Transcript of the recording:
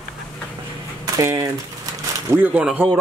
And we are going to hold